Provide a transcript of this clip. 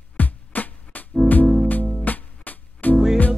Well.